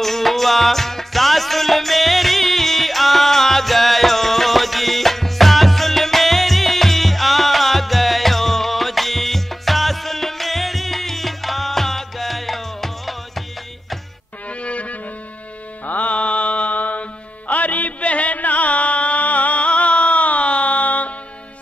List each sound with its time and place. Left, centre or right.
0.0 s music: centre
14.5 s music: left
18.0 s music: left
19.2 s music: left